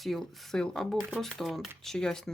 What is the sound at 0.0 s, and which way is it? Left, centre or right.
Speech, centre.